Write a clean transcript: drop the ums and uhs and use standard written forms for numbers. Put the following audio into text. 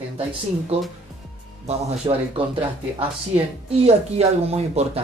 75, vamos a llevar el contraste a 100 y aquí algo muy importante.